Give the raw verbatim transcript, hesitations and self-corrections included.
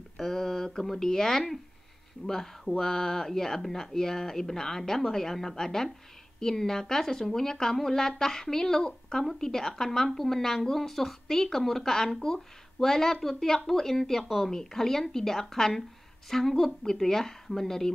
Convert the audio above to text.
E, kemudian bahwa ya abna ya ibna Adam, wahai anak Adam, innaka sesungguhnya kamu la tahmilu, kamu tidak akan mampu menanggung sukhti kemurkaanku, wala tutiqu intiqami, kalian tidak akan sanggup gitu ya menerima.